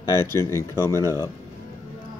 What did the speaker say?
Hatching and coming up.